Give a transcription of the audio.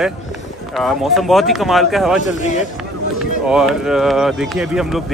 मौसम बहुत ही कमाल का, हवा चल रही है। और देखिए अभी हम लोग।